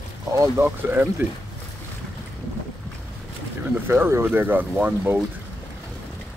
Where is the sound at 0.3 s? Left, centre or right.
Right.